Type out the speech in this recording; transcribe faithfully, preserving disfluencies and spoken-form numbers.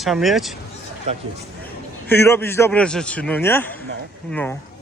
Trzeba mieć Tak jest. i robić dobre rzeczy, no nie? No. No.